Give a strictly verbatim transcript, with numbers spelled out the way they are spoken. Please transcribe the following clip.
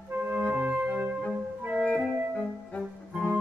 (no speech)